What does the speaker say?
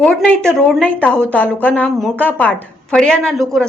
Road નહીં તો road નહીં, દાહોદ તાલુકાના મુળકાપાટ ફળિયાના લોકો.